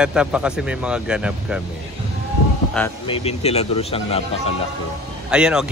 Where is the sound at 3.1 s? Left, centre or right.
Centre.